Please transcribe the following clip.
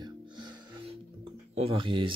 Donc, on va réaliser.